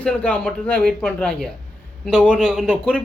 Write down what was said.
ரீசனுக்காக மட்டும்தான் வெயிட் பண்ணுறாங்க. இந்த குறிப்பிட்ட.